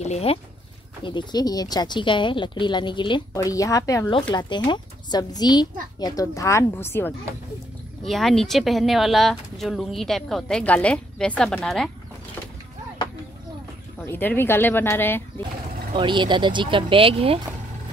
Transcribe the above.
लिए है। ये देखिए, ये चाची का है लकड़ी लाने के लिए। और यहाँ पे हम लोग लाते हैं सब्जी या तो धान भूसी वगैरह। यहाँ नीचे पहनने वाला जो लुंगी टाइप का होता है गाले, वैसा बना रहा है। और इधर भी गाले बना रहे हैं। और ये दादाजी का बैग है।